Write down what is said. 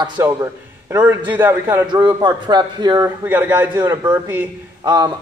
Over. In order to do that, we kind of drew up our prep here. We got a guy doing a burpee.